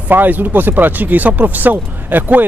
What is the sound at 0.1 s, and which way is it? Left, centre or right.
Speech, right.